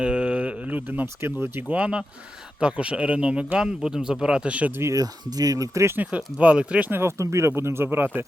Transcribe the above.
Люди нам скинули Тігуана, також Renault Megane. Будемо забирати ще два електричних автомобіля, будемо забирати.